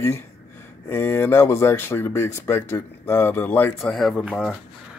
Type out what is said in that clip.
And that was actually to be expected. The lights I have in my